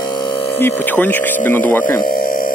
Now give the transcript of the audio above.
И потихонечку себе надувакаем.